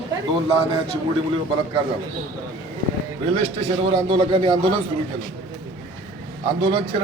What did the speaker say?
दोन लहान चिमुरडी मुलीवर बलात्कार झाला. रेल्वे स्टेशनवर आंदोलकांनी आंदोलन सुरू केलं. आंदोलनची.